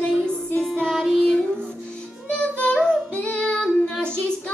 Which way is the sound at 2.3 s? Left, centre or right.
Left.